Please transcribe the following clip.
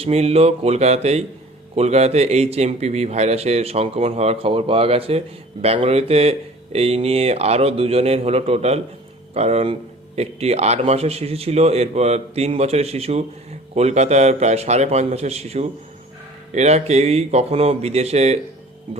মিলল কলকাতাতেই। কলকাতাতে HMPV ভাইরাসের সংক্রমণ হওয়ার খবর পাওয়া গেছে। ব্যাঙ্গালোরেতে এই নিয়ে আরও দুজনের হলো টোটাল, কারণ একটি 8 মাসের শিশু ছিল, এরপর 3 বছরের শিশু, কলকাতার প্রায় 5.5 মাসের শিশু। এরা কেউই কখনো বিদেশে।